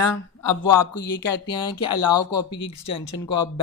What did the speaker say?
अब वो आपको ये कहते हैं कि अलाउ कॉपी की एक्सटेंशन को आप।